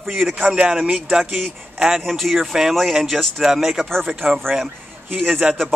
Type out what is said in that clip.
For you to come down and meet Duckie, add him to your family, and just make a perfect home for him. He is at the